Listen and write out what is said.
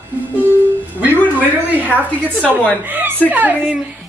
We would literally have to get someone to clean.